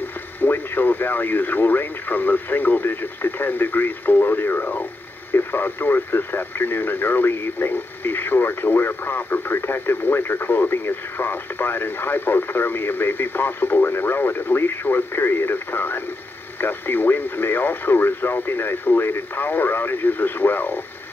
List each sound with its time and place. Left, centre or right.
0.4 s speech: left